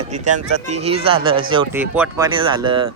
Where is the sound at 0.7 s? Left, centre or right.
Centre.